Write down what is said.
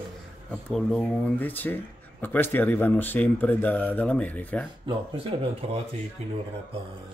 Apollo 11. Ma questi arrivano sempre dall'America? No, questi li abbiamo trovati qui in Europa.